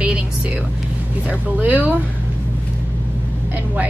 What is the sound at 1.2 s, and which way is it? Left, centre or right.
Speech, centre.